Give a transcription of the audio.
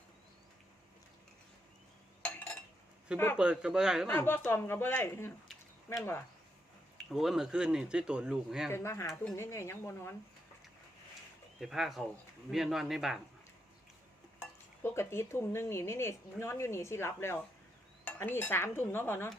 คือบ่เปิดก็บ่ได้แล้ว ถ้าบ่ซ่อมก็บ่ได้แม่นบ่ล่ะ โอ้ยเมื่อคืนนี่สิโตนลูกแฮง จนมาหาทุ่มนี่เนี่ยยังบ่นอน ไปพาเขาเมียนอนในบ้าน ปกติทุ่มหนึงนี่นอนอยู่นี่สิหลับแล้ว อันนี้3 ทุ่มเนาะพ่อเนาะ